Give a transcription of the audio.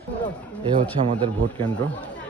এ হচ্ছে আমাদের ভোট কেন্দ্র।